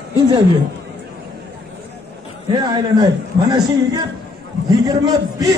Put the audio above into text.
Injaga. Ey aylanay, mana shu yigit 25.